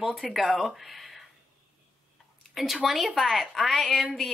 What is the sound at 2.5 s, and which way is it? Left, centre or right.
Speech, centre.